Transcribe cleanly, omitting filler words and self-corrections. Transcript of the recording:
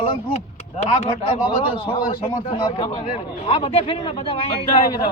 Group આ ઘટના બાબતે સૌએ સમર્થન આપે. આ બધે ફેરવીને બધા.